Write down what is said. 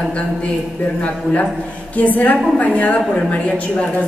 Cantante vernácula, quien será acompañada por el Mariachi Vargas.